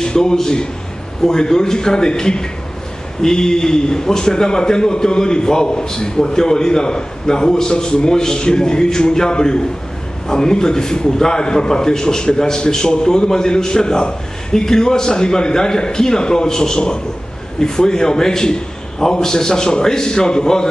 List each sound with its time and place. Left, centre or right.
0.0 s a man's voice: left
16.7 s a man's voice: left